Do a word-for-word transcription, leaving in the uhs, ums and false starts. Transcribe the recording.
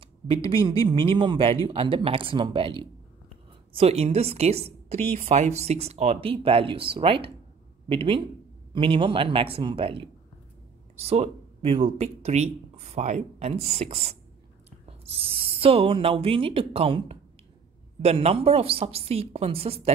between the minimum value and the maximum value. So in this case, three, five, six are the values, right? Between minimum and maximum value. So we will pick three, five and six. So now we need to count the number of subsequences that